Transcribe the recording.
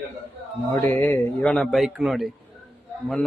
ನೋಡಿ, ಇವನ ಬೈಕ್ ನೋಡಿ. ಮೊನ್ನೆ.